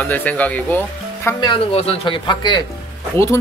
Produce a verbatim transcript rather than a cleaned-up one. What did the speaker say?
만들 생각이고, 판매하는 것은 저기 밖에 오 톤.